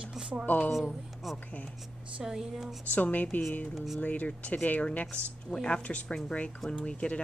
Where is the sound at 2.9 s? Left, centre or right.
Left.